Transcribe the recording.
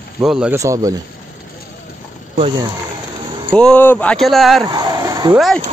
Bo'ldi, aka, sog' bo'ling. Bo'lgan. Xo'p, akalar. Voy!